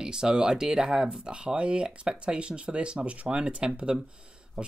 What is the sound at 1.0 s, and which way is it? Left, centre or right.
Speech, right.